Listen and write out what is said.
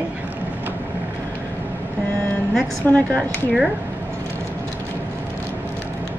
And next one I got here.